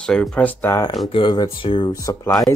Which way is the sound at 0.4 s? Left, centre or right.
Centre.